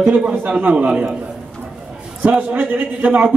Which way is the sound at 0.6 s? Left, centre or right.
Right.